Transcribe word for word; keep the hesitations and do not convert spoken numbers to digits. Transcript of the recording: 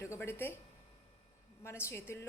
తిరగబడితే మన చేతుల్లో.